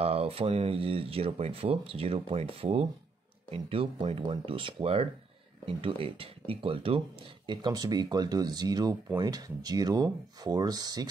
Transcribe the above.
4 is 0.4, so 0.4 into 0.12 squared into 8 equal to, it comes to be equal to 0.046.